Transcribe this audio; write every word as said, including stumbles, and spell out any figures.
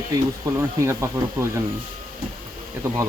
Use করলে finger পাসওয়ার্ডের প্রয়োজন নেই, এত ভালো।